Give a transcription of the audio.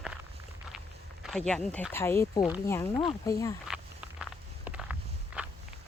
ขยันไถๆ ปลูกอีหยังเนาะพญา